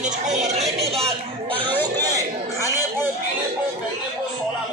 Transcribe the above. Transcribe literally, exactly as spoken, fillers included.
को मरने के बाद परलोक में खाने को, पीने को, पहनने को सोना।